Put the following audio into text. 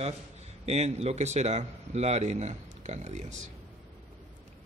En lo que será la arena canadiense.